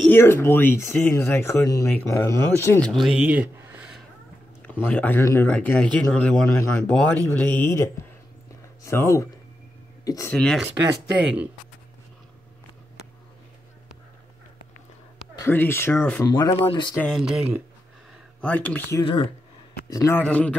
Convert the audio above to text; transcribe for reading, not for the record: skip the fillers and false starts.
Ears bleed, seeing as I couldn't make my emotions bleed. I didn't really want to make my body bleed. So, it's the next best thing. Pretty sure, from what I'm understanding, my computer is not doesn't.